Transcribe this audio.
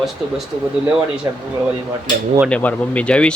વસ્તુ બસ્તુ બધું લેવાની છે મંગળવારીમાં, એટલે હું અને મારા મમ્મી જાવી.